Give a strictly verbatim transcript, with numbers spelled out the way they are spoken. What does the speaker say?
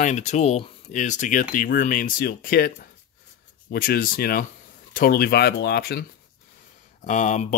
The tool is to get the rear main seal kit, which is, you know, totally viable option. Um, but